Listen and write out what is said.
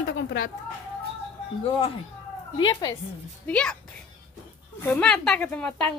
¿Cuánto compraste? 12. 10 pesos. 10. Pues mata que te matan.